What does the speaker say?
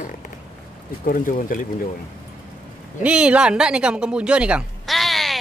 Iko den cubo caliak bunjo ni. Ni landak ni, Kang, bukan bunjo ni, Kang.